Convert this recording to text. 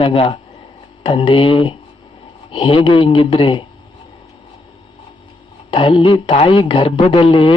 ತಂದೆ ಹೇಗೆ ಹಿಂಗಿದ್ರೆ ತಾಯಿ ಗರ್ಭದಲ್ಲೇ.